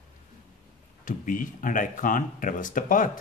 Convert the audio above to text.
to B and I can't traverse the path.